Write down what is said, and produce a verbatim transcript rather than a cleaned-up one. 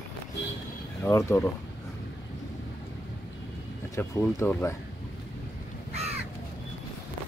और तोड़ो। अच्छा फूल तोड़ रहा है।